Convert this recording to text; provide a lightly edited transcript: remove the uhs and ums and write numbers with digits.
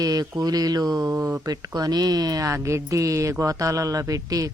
కూలీలు పెట్టుకొని ఆ గడ్డి గోతాలలో పెట్టి.